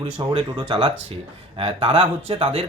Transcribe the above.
শহরে টোটো চালাচ্ছে, তারা হচ্ছে তাদের।